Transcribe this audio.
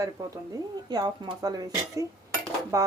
సరిపోతుంది. ఈ హాఫ్ మసాలా వేసేసి బాగా.